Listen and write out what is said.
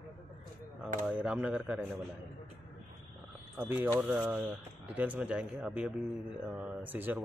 ये रामनगर का रहने वाला है। अभी और डिटेल्स में जाएंगे। अभी अभी सीजर।